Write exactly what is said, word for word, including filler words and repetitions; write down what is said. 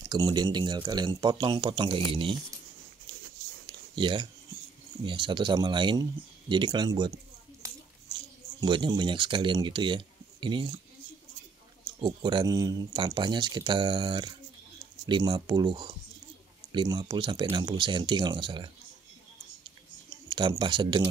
Kemudian tinggal kalian potong-potong kayak gini ya, ya satu sama lain. Jadi kalian buat buatnya banyak sekalian gitu ya. Ini ukuran tampahnya sekitar lima puluh, lima puluh sampai enam puluh sentimeter kalau nggak salah. Tampah sedang.